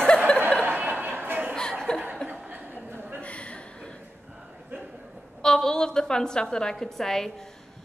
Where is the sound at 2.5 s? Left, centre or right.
Right.